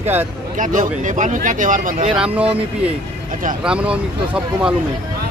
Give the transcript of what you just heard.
क्या लोग हैं। नेपाल में क्या त्यौहार बन रहा है? ये रामनवमी भी है। अच्छा। रामनवमी तो सबको मालूम है।